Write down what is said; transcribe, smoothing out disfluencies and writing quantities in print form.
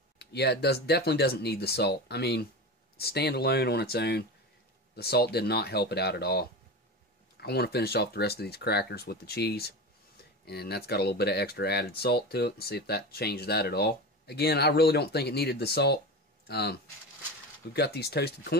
Yeah, it definitely doesn't need the salt. I mean, standalone on its own, the salt did not help it out at all. I want to finish off the rest of these crackers with the cheese, and that's got a little bit of extra added salt to it, and see if that changed that at all. Again, I really don't think it needed the salt. We've got these toasted corn.